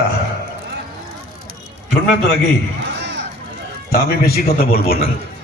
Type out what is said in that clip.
শুনবেন তো নাকি? তা আমি বেশি কথা বলবো না।